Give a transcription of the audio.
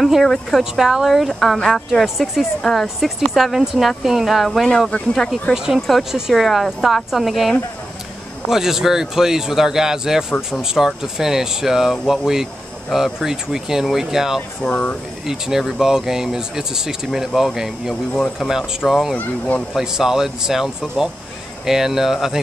I'm here with Coach Ballard after a 67-0 win over Kentucky Christian. Coach, just your thoughts on the game? Well, just very pleased with our guys' effort from start to finish. What we preach week in, week out for each and every ball game is it's a 60-minute ball game. You know, we want to come out strong and we want to play solid, sound football. And I think